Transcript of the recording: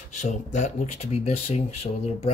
So that looks to be missing. So a little brown.